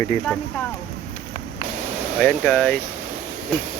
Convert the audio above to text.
Dito. Daming tao. Ayan guys.